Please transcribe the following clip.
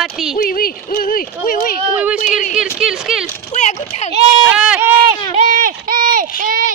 Mati. Wih, wih, wih, wih, wih, wih. Wih, wih, skill, skill, skill, skill. Wih, aku tak. Eh, eh, eh, eh, eh.